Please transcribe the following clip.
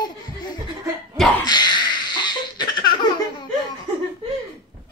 (no speech)